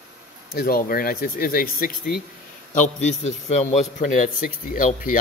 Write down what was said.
It's all very nice. This is a 60 LP. This film was printed at 60 LPI.